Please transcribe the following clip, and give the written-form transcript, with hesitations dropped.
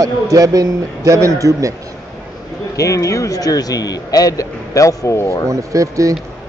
Devin Dubnyk. Game used jersey, Ed Belfour. 1 to 50.